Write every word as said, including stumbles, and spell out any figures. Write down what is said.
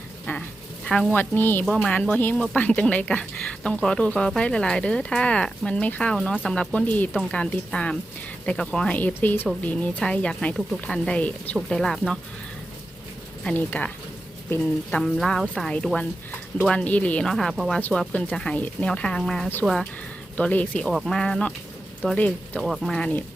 อ่ะทางงวดนี้บ่หมานบ่เฮงบ่ปังจังไดกะ ต้องขอโทษขออภัยหลาย ๆ เด้อถ้ามันไม่เข้าเนาะสำหรับคนที่ต้องการติดตาม แต่ก็ขอให้ FC โชคดีมีชัยอยากให้ทุก ๆ ท่านได้โชคได้ลาภเนาะ อันนี้กะเป็นตำลาวสายด่วนด่วนอีหลีเนาะค่ะ เพราะว่าซัวเพิ่นจะให้แนวทางมาซัวตัวเลขสิออกมาเนาะตัวเลขจะออกมานี่